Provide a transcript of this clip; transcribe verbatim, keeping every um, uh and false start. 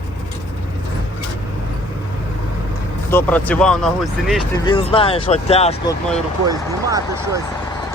Хто працював на гусеничній, він знає, що тяжко одною рукою знімати щось.